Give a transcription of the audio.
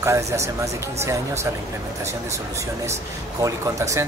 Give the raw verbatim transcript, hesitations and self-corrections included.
Desde hace más de quince años a la implementación de soluciones Call y Contact Center.